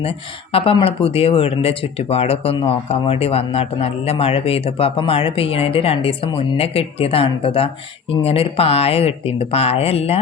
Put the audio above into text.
അപ്പോൾ നമ്മളെ പുതിയ വീടിന്റെ ചുറ്റുപാടൊക്കെ ഒന്ന് നോക്കാൻ വേണ്ടി വന്നാട്ടോ. നല്ല മഴ പെയ്തപ്പോൾ, അപ്പോൾ മഴ പെയ്യണതിന്റെ 2 ദിവസം മുന്നേ കെട്ടിയതാണ് കേട്ടോ. ഇങ്ങനെ ഒരു പായ കെട്ടിയിട്ടുണ്ട്. പായല്ല,